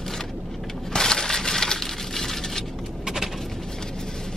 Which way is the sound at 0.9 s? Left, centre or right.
Centre.